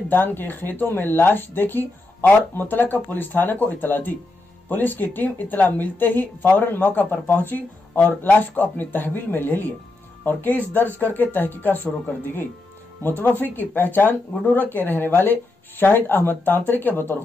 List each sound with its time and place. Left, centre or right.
0.1 s speech: left